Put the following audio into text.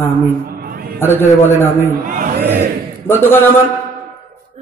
আমিন। আরো জোরে বলেন আমিন। বন্ধুগণ আমার।